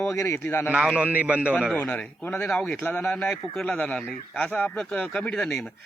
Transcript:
वगैरे घेतली जाणार नाही. नाव नोंदणी बंद होणार आहे. बंद होणार आहे. कोणाचे नाव घेतला जाणार नाही, पुकारला जाणार नाही, असं आपलं कमिटीचा नियम आहे.